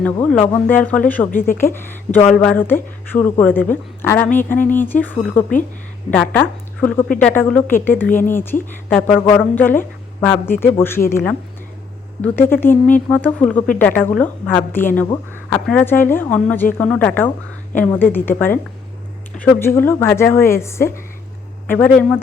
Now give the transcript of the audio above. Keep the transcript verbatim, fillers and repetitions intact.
নেব। লবণ দেওয়ার ফলে সবজি থেকে জল বার হতে শুরু করে দেবে। আর আমি এখানে নিয়েছি ফুলকপির ডাঁটা। ফুলকপির ডাঁটাগুলো কেটে ধুয়ে নিয়েছি, তারপর গরম জলে ভাপ দিতে বসিয়ে দিলাম। দু থেকে তিন মিনিট মতো ফুলকপির ডাঁটাগুলো ভাপ দিয়ে নেব। আপনারা চাইলে অন্য যে কোনো ডাঁটাও এর মধ্যে দিতে পারেন। সবজিগুলো ভাজা হয়ে এসছে। এবার এর মধ্যে।